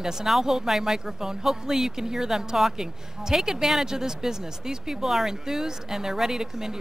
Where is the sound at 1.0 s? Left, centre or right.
Centre.